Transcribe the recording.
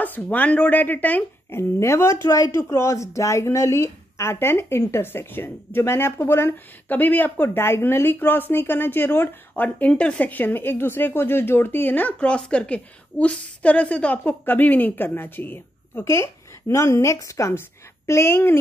One road at a time and never try to cross diagonally at an intersection. जो मैंने आपको बोला ना, कभी भी आपको डायगनली क्रॉस नहीं करना चाहिए रोड, और इंटरसेक्शन में एक दूसरे को जो जोड़ती है ना क्रॉस करके, उस तरह से तो आपको कभी भी नहीं करना चाहिए। Okay, now next comes playing.